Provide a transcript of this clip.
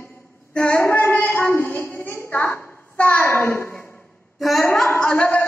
धर्म है अनेक जिनका सार वही है। ધર્મ અલગ.